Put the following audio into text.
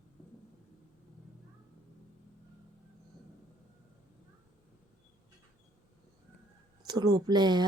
สรุปแล้